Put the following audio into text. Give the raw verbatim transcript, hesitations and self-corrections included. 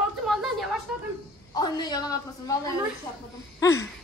Korktum ondan yavaşladım. Anne yalan atmasın. Vallahi öyle bir şey yapmadım.